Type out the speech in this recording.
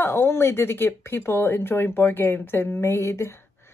Not only did it get people enjoying board games and made